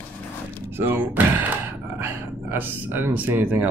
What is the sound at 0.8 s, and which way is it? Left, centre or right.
Speech, right.